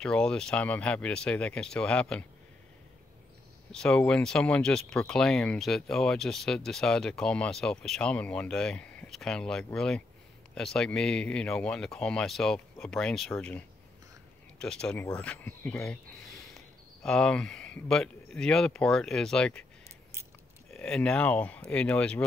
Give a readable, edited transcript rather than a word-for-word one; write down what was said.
After all this time, I'm happy to say that can still happen. So when someone just proclaims that, oh, I just decided to call myself a shaman one day, it's kind of like, really? That's like me, you know, wanting to call myself a brain surgeon. Just doesn't work. Okay. But the other part is like, and now, you know, it's really